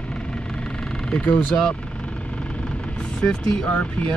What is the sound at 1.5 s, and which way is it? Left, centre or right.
Speech, left.